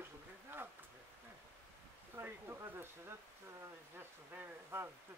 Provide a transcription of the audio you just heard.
Да, не. Това и тук да седят известно време, важното е.